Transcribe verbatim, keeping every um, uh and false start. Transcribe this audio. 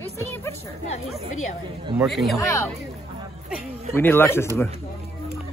He's taking a picture. No, he's videoing. I'm working. Oh. We need Alexis.